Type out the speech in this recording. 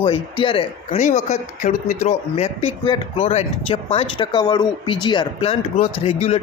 હોય ત્યારે ઘણી વખત ખેડૂત મિત્રો, મેપિક્વેટ ક્લોરાઇડ જે 5 ટકાવાળું PGR, plant growth regulator.